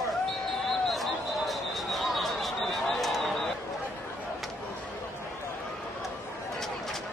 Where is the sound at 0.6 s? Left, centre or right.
Centre.